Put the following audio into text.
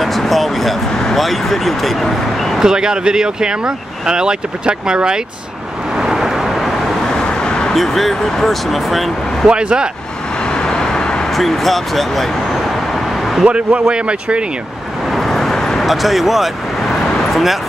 That's the call we have. Why are you videotaping me? Because I got a video camera and I like to protect my rights. You're a very rude person, my friend. Why is that? Treating cops that way. What way am I treating you? I'll tell you what, from that